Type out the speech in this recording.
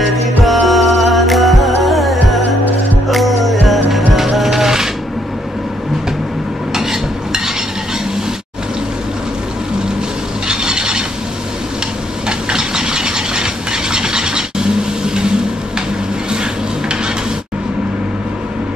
पहली बार आया ओ यारा।